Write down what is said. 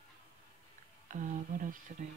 What else did I